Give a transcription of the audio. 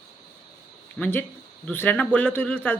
म्हणजे दुसऱ्यांना बोललं तुला चालतं.